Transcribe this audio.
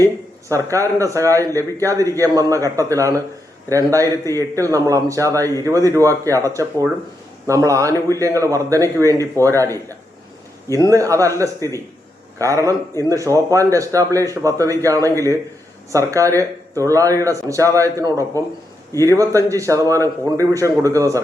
സർക്കാരിന്റെ സഹായം ലഭിക്കാതിരിക്കാൻ വന്ന ഘട്ടത്തിലാണ് 2008-ൽ നമ്മൾ അംശാദായം 20 രൂപയ്ക്ക് അടച്ചപ്പോഴും നമ്മൾ ആനുകൂല്യങ്ങൾ വർധനയ്ക്ക് വേണ്ടി പോരാടിയില്ല. ഇന്ന് അതല്ല സ്ഥിതി. കാരണം ഇന്ന് shop and establish പദ്ധതിക്കാണെങ്കിൽ സർക്കാർ തൊഴിലാളിയുടെ അംശാദായത്തിനോടൊപ്പം 25% കോൺട്രിബ്യൂഷൻ കൊടുക്കുന്ന.